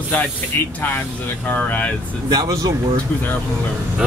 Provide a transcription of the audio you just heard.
Died 8 times in a car ride. That was the worst 2011.